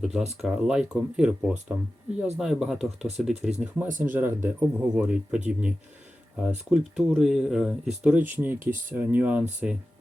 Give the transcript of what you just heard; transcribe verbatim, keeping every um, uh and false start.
Будь ласка, лайком і репостом. Я знаю, багато хто сидить в різних месенджерах, де обговорюють подібні е, скульптури, е, історичні якісь е, нюанси.